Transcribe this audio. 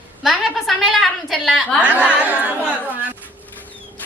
வாங்க, இப்ப சமையல ஆரம்பிச்சிடலாம்.